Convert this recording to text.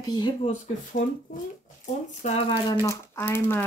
Happy Hippos gefunden. Und zwar war da noch einmal